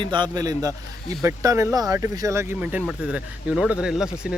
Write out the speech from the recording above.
ಆದಮೇಲಿಂದ ಈ ಬೆಟ್ಟನೆಲ್ಲ ಆರ್ಟಿಫಿಷಿಯಲ್ ಆಗಿ ಮೇಂಟೈನ್ ಮಾಡ್ತಿದ್ದಾರೆ. ನೀವು ನೋಡಿದ್ರೆ ಎಲ್ಲ ಸಸಿನೇ.